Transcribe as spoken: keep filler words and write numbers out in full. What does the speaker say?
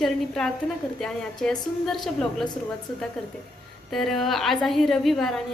चरणी प्रार्थना करते आणि आजच्या या सुंदरशा ब्लॉगला सुरुवातसुद्धा करते. तर अ, आज आहे रविवार आणि.